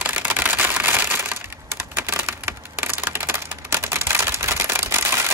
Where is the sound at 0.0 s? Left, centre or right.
Centre.